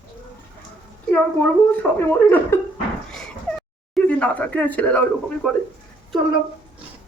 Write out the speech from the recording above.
কি আর করবো, স্বামী মরে গেল। যদি না থাকে ছেলেরা ওইরকমই করে। চললাম।